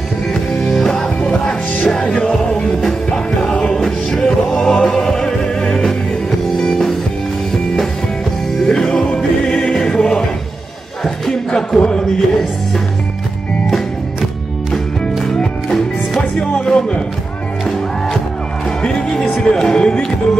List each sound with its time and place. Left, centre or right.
0.3 s music: centre
8.6 s music: centre
11.2 s music: centre
11.8 s a sound: centre
14.7 s music: centre
18.8 s music: centre